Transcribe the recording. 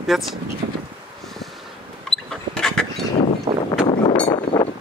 Jetzt.